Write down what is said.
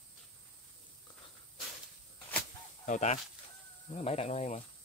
Đâu ta? Nó bẫy đặt đây mà.